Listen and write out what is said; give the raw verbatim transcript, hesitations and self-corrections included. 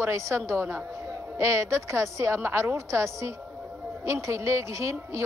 Wareysan doonaa ee dadkaasi ama caruurtaasi intay leegyihiin iyo.